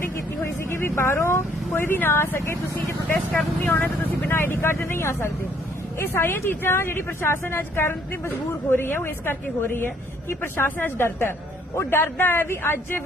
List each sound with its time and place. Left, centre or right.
0.4 s speech: left
3.6 s speech: left